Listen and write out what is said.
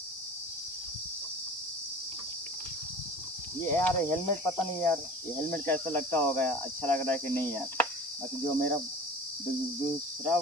ये यार हेलमेट पता नहीं यार, ये हेलमेट कैसा लगता होगा यार, अच्छा लग रहा है कि नहीं यार। बाकी जो मेरा दूसरा।